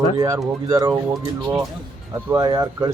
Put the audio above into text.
ಯಾರು ಹೋಗಿದಾರೋ ಹೋಗಿಲ್ವೋ ಅಥವಾ ಯಾರು.